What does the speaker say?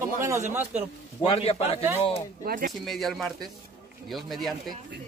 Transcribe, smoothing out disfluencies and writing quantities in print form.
Como ven los demás, pero guardia para que no. 10:30 el martes, Dios mediante.